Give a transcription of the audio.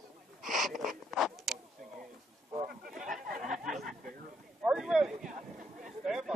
Are you ready? Stand by.